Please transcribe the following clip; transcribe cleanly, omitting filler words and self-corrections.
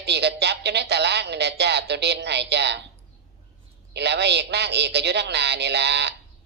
ตีก็จับอยู่ในตารางนี่แหละจ้า ตัวเด่นให้จ้า นี่ละพระเอกนางเอกก็อยู่ทางหน้านี่ละ